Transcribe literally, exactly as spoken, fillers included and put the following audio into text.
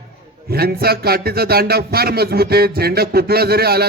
ह्यांचा काठीचा दांडा फार मजबूत आहे. झेंडा कुठला जरी आला.